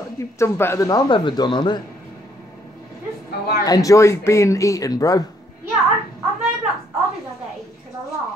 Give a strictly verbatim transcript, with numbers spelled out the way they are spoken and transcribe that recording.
You've done better than I've ever done on it. Just Oh, I Enjoy being eaten, bro. Yeah, on, on Roblox obbies I get eaten a lot.